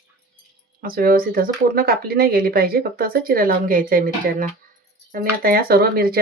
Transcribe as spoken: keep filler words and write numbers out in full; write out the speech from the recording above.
असं व्यवस्थित असं पूर्ण कापली नाही गेली पाहिजे, फक्त असं चिरा लावून घ्यायचं आहे मिरच्यांना. तर मी आता ह्या सर्व मिरच्या.